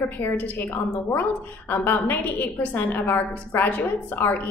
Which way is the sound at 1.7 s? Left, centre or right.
Left.